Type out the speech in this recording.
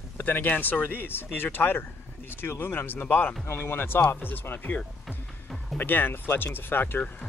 But then again, so are these. These are tighter. These two aluminums in the bottom. The only one that's off is this one up here. Again, the fletching's a factor.